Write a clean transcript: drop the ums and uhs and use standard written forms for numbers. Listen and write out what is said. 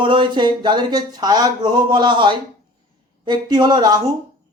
রয়েছে যাদেরকে ছায়া গ্রহ বলা হয়। একটি হলো রাহু।